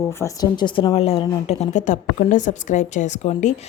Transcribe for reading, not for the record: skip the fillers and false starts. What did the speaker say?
First time చూస్తున్న వాళ్ళు ఎవరైనా ఉంటే కనుక తప్పకుండా సబ్స్క్రైబ్ చేసుకోండి.